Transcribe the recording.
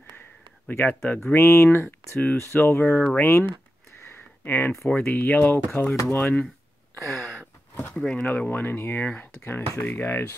We got the green to silver rain. And for the yellow colored one, bring another one in here to kind of show you guys.